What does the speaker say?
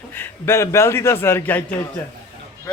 Bell দিতেছে আর কি, আইটা আইটা।